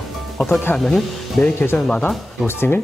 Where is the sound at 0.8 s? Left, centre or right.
Centre.